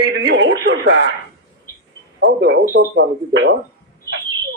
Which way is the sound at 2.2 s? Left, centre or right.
Right.